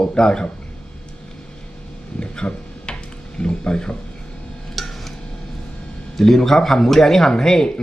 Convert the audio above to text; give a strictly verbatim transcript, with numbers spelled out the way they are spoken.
อบได้ครับ นะครับ ลงไปครับ อย่าลืมนะครับหั่นหมูแดงนี่หั่นให้